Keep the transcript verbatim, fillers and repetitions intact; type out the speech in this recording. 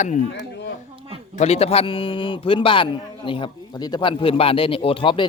ผลิตภัณฑ์พื้นบ้านนี่ครับ ผลิตภัณฑ์พื้นบ้านได้นี่โอท็อปได้